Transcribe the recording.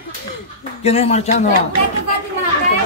¿Quién es marchando?